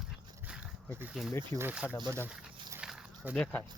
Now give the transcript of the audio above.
બાકી ક્યાંય બેઠી હોય ખાડા બડામાં તો દેખાય.